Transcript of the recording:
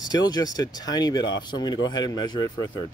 Still just a tiny bit off, so I'm going to go ahead and measure it for a third.